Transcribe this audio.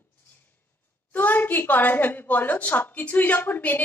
তো আর কি করা যাবে বলো, সবকিছুই যখন মেনে।